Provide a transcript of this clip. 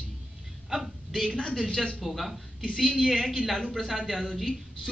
अब देखना दिलचस्प होगा कि सीन ये है कि लालू प्रसाद यादव जी।